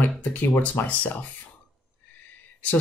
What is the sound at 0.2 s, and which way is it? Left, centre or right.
Speech, left.